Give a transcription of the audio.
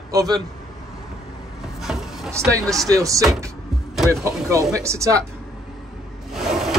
Oven, stainless steel sink with hot and cold mixer tap.